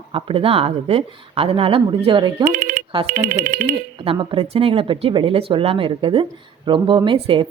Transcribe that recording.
அப்படி தான் ஆகுது. அதனால் முடிஞ்ச வரைக்கும் ஹஸ்பண்ட் பற்றி, நம்ம பிரச்சனைகளை பற்றி வெளியில் சொல்லாமல் இருக்கிறது ரொம்பவுமே சேஃப்.